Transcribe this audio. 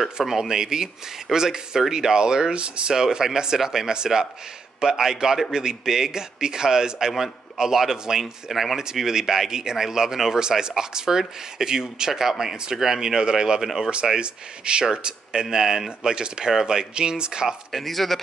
From Old Navy. It was like $30, so if I mess it up, I mess it up. But I got it really big because I want a lot of length and I want it to be really baggy, and I love an oversized Oxford. If you check out my Instagram, you know that I love an oversized shirt and then like just a pair of like jeans cuffed. And these are the